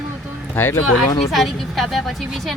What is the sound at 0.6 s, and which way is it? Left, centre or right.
Speech, left.